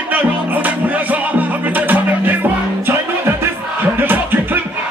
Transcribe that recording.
Around how the place are, I mean they come in. I know that this the fucking clip.